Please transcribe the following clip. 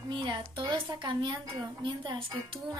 Mira, todo está cambiando mientras que tú.